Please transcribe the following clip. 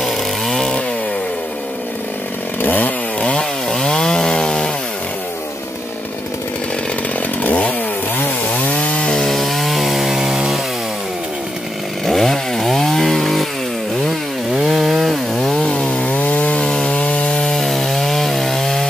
(no speech)